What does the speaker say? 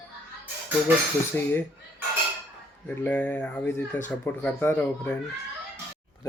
ખૂબ જ ખુશી છે. એટલે આવી રીતે સપોર્ટ કરતા રહો ફ્રેન્ડ.